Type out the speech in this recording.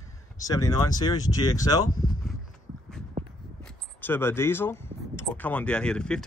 79 series GXL, turbo diesel, or come on down here to